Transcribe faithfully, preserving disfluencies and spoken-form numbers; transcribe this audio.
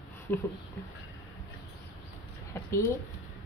Happy?